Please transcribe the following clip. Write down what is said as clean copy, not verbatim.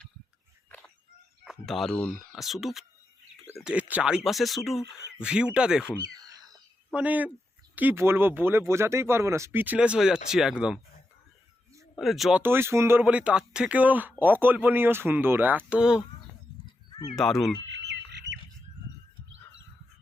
দারুণ। আর শুধু এর চারিপাশে শুধু ভিউটা দেখুন, মানে কি বলবো, বলে বোঝাতেই পারবো না, স্পিচলেস হয়ে যাচ্ছি একদম। মানে যতই সুন্দর বলি তার থেকেও অকল্পনীয় সুন্দর, এত দারুণ।